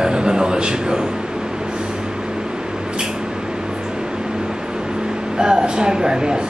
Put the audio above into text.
And then I'll let you go. Tiger, I guess.